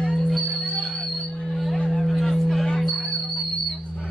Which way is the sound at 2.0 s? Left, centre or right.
Centre.